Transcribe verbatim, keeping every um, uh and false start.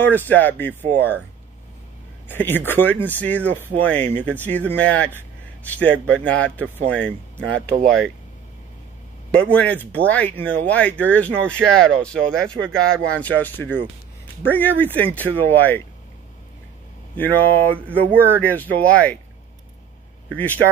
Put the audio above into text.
Noticed that before. You couldn't see the flame. You could see the match stick, but not the flame, not the light. But when it's bright in the light, there is no shadow. So that's what God wants us to do. Bring everything to the light. You know, the Word is the light. If you start